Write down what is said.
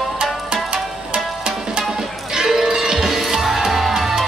(no speech)